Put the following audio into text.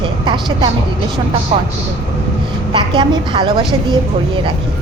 তার সাথে আমি রিলেশনটা কন্টিনিউ করি, তাকে আমি ভালোবাসা দিয়ে ভরিয়ে রাখি।